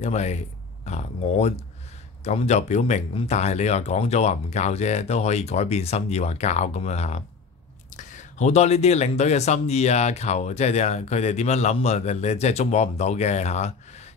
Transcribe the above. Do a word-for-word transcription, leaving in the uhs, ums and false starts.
因為啊我咁就表明咁，但係你話講咗話唔教啫，都可以改變心意話教咁樣嚇。好多呢啲領隊嘅心意啊，球即係佢哋點樣諗啊，你即係捉摸唔到嘅嚇。